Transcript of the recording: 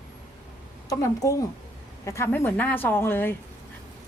ต้มยำกุ้งแต่ทำให้เหมือนหน้าซองเลย